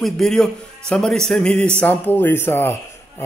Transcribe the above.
Quick video. Somebody sent me this sample. It's a